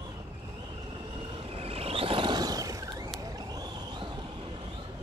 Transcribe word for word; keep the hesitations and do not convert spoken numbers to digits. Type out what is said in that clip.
(no speech)